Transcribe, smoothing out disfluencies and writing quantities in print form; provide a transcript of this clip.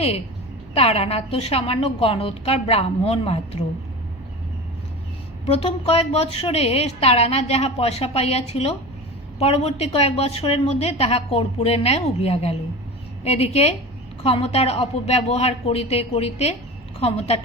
তারানাথ তো সামান্য গণৎকার ব্রাহ্মণ মাত্র। প্রথম কয়েক বৎসরে তারানাথ যাহা পয়সা পাইয়াছিল, পরবর্তী কয়েক বৎসরের মধ্যে তাহা কর্পূরের ন্যায় উবিয়া গেল। এদিকে ক্ষমতার অপব্যবহার করিতে করিতে ক্ষমতা।